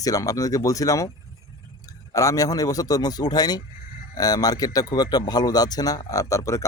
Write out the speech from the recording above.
আপনাদেরকে বলছিলামও। আর আমি এখন এবছর তরমুজ উঠাইনি, মার্কেটটা খুব একটা ভালো যাচ্ছে না। আর তারপরে।